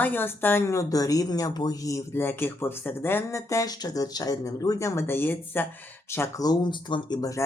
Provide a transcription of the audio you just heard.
Останню до рівня богів, для яких повсякденне те, що звичайним людям видається чаклунством і.